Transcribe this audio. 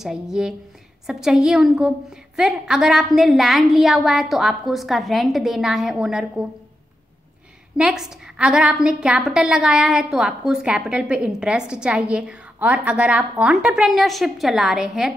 चाहिए, सब चाहिए उनको। फिर अगर आपने लैंड लिया हुआ है तो आपको उसका रेंट देना है ओनर को। नेक्स्ट, अगर आपने कैपिटल लगाया है तो आपको उस कैपिटल पे इंटरेस्ट चाहिए, और अगर आप एंटरप्रेन्योरशिप चला रहे हैं।